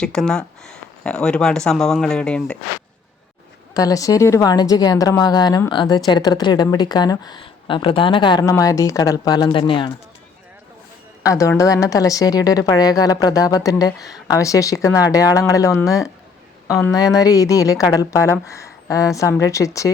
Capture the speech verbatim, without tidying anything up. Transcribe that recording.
ക്കുന്ന ഒരുപാട് സംഭവങ്ങൾ ഇവിടെയുണ്ട്. തലശ്ശേരി ഒരു വാണിജ്യ കേന്ദ്രമാകാനും അത് ചരിത്രത്തിൽ ഇടം പിടിക്കാനും പ്രധാന കാരണമായത് ഈ കടൽപ്പാലം തന്നെയാണ്. അതുകൊണ്ട് തന്നെ തലശ്ശേരിയുടെ ഒരു പഴയകാല പ്രതാപത്തിന്റെ അവശേഷിക്കുന്ന അടയാളങ്ങളിൽ ഒന്ന് ഒന്ന് എന്ന രീതിയിൽ കടൽപ്പാലം സംരക്ഷിച്ച്.